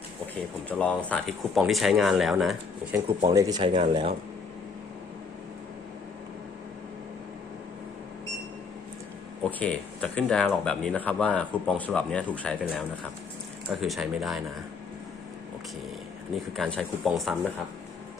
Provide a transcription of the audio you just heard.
โอเค ผมจะลองสาธิตคูปองที่ใช้งานแล้วนะ อย่างเช่นคูปองเลขที่ใช้งานแล้ว โอเค จะขึ้น dialog แบบนี้นะครับว่าคูปองฉบับนี้ถูกใช้ไปแล้วนะครับ ก็คือใช้ไม่ได้นะ โอเค อันนี้คือการใช้คูปองซ้ำนะครับ